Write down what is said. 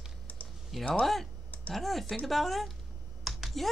You know what? Now that I think about it, yeah.